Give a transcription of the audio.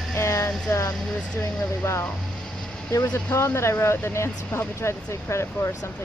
And he was doing really well. There was a poem that I wrote that Nancy probably tried to take credit for or something.